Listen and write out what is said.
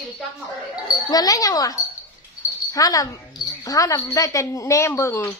นั่นแหละยังวะ เฮาน่ะได้แต่แนมเบิ่ง